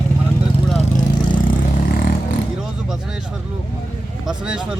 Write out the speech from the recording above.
మనందరికీ కూడా అర్థమవుతుంది. ఈరోజు బసవేశ్వర్లు.